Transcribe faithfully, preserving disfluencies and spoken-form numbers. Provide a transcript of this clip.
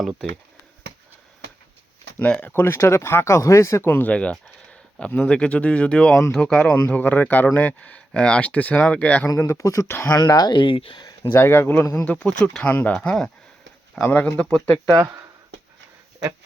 আলুতে। মানে কোলেস্টারে ফাঁকা হয়েছে কোন জায়গা আপনাদেরকে যদি, যদিও অন্ধকার, অন্ধকারের কারণে আসতেছে না। এখন কিন্তু প্রচুর ঠান্ডা, এই জায়গাগুলো কিন্তু প্রচুর ঠান্ডা। হ্যাঁ, আমরা কিন্তু প্রত্যেকটা।